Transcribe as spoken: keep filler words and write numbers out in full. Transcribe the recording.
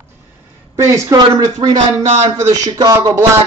Base card number three ninety-nine for the Chicago Black.